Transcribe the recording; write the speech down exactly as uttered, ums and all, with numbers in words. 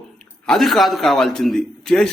అది కాదు కావాల్సింది. చేసి.